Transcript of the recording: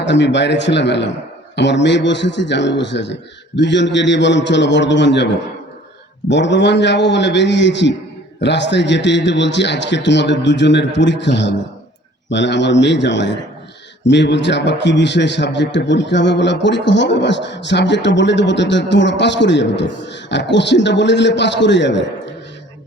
আমি বাইরে ছিলাম, এলাম, আমার মেয়ে বসেছে, জামাই বসে আছে, দুইজনকে নিয়ে বললাম চলো বর্ধমান যাব। বর্ধমান যাব বলে বেরিয়েছি, রাস্তায় যেতে যেতে বলছি আজকে তোমাদের দুজনের পরীক্ষা হবে, মানে আমার মেয়ে জামাইয়ের। মেয়ে বলছে আবার কী বিষয়ে সাবজেক্টে পরীক্ষা হবে? বলে পরীক্ষা হবে, বাস সাবজেক্টটা বলে দেবো তো তোমরা পাস করে যাবে তো, আর কোশ্চেনটা বলে দিলে পাস করে যাবে।